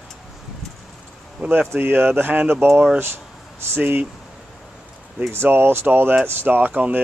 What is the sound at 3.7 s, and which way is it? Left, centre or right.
Speech, right.